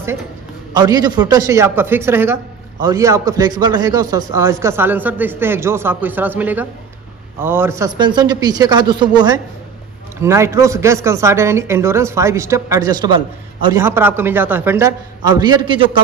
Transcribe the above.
से। और ये जो फुटरेस्ट है ये आपका फिक्स रहेगा और ये आपका फ्लेक्सिबल रहेगा। और इसका साइलेंसर देखते हैं, एग्जॉस्ट आपको इस तरह से मिलेगा। और सस्पेंशन जो पीछे का है दोस्तों वो है नाइट्रोस गैस कंसाइडर यानी endurance 5 step adjustable. और यहाँ पर आपको मिल जाता है फेंडर। अब रियर के जो